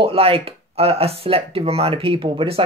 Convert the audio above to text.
Like a selective amount of people, but it's like.